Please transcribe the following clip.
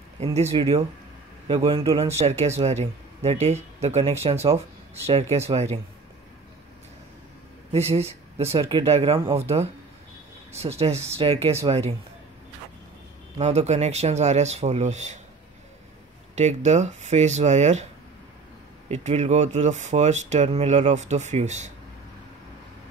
In this video, we are going to learn staircase wiring, that is the connections of staircase wiring. This is the circuit diagram of the staircase wiring. Now the connections are as follows. Take the phase wire, it will go to the first terminal of the fuse.